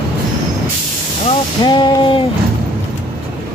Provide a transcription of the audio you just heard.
Okay.